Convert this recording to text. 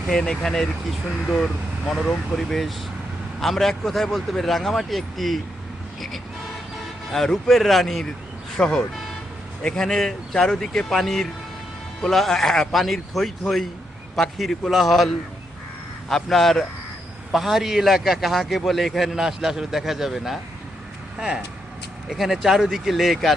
দেখেন এখানের কি সুন্দর মনোরম পরিবেশ। আমরা এক কথায় বলতে পারি রাঙামাটি একটি রূপের রানীর শহর। এখানে চারদিকে পানির থই থই, পাখির কোলাহল। আপনার পাহাড়ি এলাকা কাহাকে বলে এখানে না আসলে আসলে দেখা যাবে না। হ্যাঁ, এখানে চারদিকে লেক আর।